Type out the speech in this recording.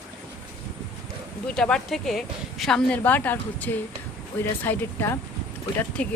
দুইটা বাট থেকে সামনের বাট আর হচ্ছে ওইটা সাইডেরটা, ওইটার থেকে।